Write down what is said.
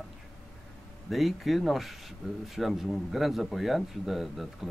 Daí que nós sejamos um dos grandes apoiantes da Declaração.